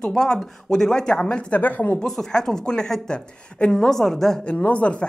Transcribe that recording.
بعض ودلوقتي عمال تتابعهم وتبص في حياتهم في كل حتة. النظر ده، النظر في.